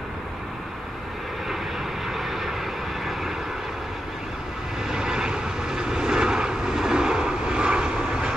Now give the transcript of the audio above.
(no speech)